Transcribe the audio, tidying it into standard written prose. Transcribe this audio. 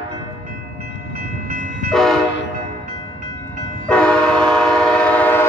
(no speech)